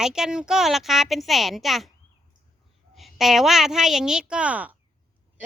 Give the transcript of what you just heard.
ยกันก็ราคาเป็นแสนจ้ะ แต่ว่าถ้าอย่างนี้ก็